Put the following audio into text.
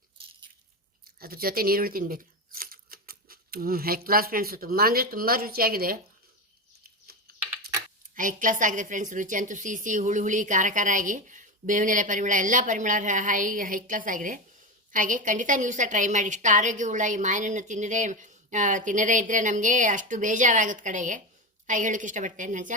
ಅದ್ರ ಜೊತೆ ನೀರುಳ್ಳಿ ತಿನ್ಬೇಕು. High class friends, ತುಂಬ ಅಂದರೆ ತುಂಬ ರುಚಿಯಾಗಿದೆ. ಹೈ ಕ್ಲಾಸ್ ಆಗಿದೆ ಫ್ರೆಂಡ್ಸ್. ರುಚಿ ಅಂತೂ ಸಿಹಿ ಸಿಹಿ, ಹುಳಿ ಹುಳಿ, ಖಾರ ಖಾರ ಆಗಿ, ಬೇವಿನೆಲೆ ಪರಿಮಳ, ಎಲ್ಲ ಪರಿಮಳ high high class ಆಗಿದೆ. ಹಾಗೆ ಖಂಡಿತ ನೀವು ಸಹ ಟ್ರೈ ಮಾಡಿ. ಇಷ್ಟು ಆರೋಗ್ಯವುಳ್ಳ ಈ ಮಾವಿನಹಣ್ಣು ತಿನ್ನದೇ ಇದ್ದರೆ ನಮಗೆ ಅಷ್ಟು ಬೇಜಾರಾಗುತ್ತೆ ಕಡೆಗೆ. ಹಾಗೆ ಹೇಳೋಕ್ಕೆ ಇಷ್ಟಪಡ್ತೇನೆ. ನನ್ನ.